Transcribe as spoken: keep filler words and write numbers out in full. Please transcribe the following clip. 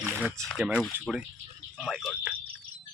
দেখাচ্ছি ক্যামেরা উঁচু করে। মাই গড।